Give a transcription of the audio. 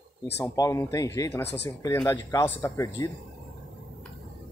Em São Paulo não tem jeito, né? Se você for querer andar de carro, você tá perdido.